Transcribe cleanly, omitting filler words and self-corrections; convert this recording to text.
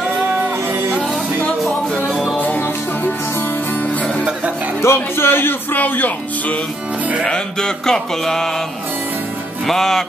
Dankzij juffrouw Jansen en de kapelaan. Maak.